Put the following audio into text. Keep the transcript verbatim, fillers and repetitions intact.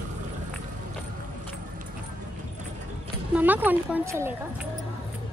मम्मा कौन कौन चलेगा?